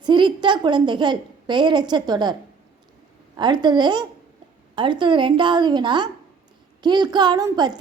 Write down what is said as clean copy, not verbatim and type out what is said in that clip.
சிரித்த குழந்தைகள் பெயரெச்ச தொடர். அடுத்தது ரெண்டாவது வினா, கீழ்காணும்.